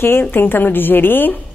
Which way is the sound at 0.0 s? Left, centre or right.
Left.